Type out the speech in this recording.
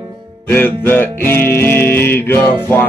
Did the eagle fly?